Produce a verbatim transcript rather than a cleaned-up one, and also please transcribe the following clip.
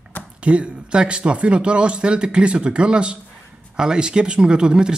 Και εντάξει, το αφήνω τώρα, όσοι θέλετε κλείστε το κιόλας, αλλά η σκέψη μου για τον Δημήτρη.